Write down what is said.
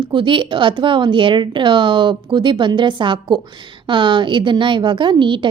ಕುದಿ ಅಥವಾ ಒಂದು ಎರಡು ಕುದಿ ಬಂದರೆ ಸಾಕು. ಇದನ್ನು ಇವಾಗ ನೀಟಾಗಿ.